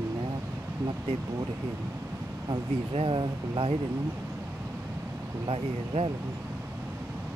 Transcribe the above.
Ná tè̤bǒ tahe. A vǐ rè́ kulǎ hé dè ná. Kulǎ e rè́ lǒ.